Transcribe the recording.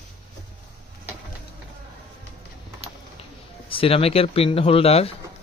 সিরামিকের pin holder.